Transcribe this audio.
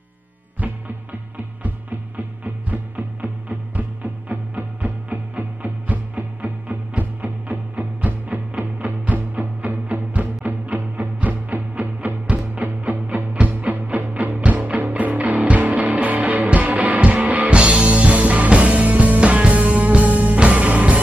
(no speech)